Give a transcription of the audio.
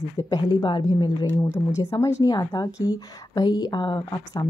से पहली बार भी मिल रही हूँ तो मुझे समझ नहीं आता कि भाई आप सामने।